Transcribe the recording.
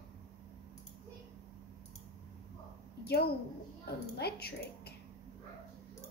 Yo, electric.